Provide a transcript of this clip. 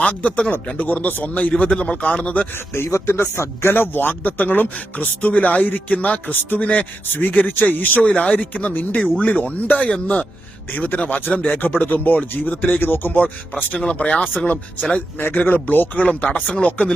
വാഗ്ദത്തങ്ങളും 2 കൊരിന്ത്യർ 1:20 നമ്മൾ കാണുന്നത് ദൈവത്തിന്റെ സകല വാഗ്ദത്തങ്ങളും ക്രിസ്തുവിലായിരിക്കുന്ന, ക്രിസ്തുവിനെ സ്വീകരിച്ച ഈശോയിലായിരിക്കുന്ന നിന്റെ ഉള്ളിൽ ഉണ്ട് എന്ന് ദൈവത്തിന്റെ വചനം രേഖപ്പെടുത്തുമ്പോൾ, ജീവിതത്തിലേക്ക് നോക്കുമ്പോൾ പ്രശ്നങ്ങളും പ്രയാസങ്ങളും ചില മേഖലകളും ബ്ലോക്കുകളും തടസ്സങ്ങളും ഒക്കെ.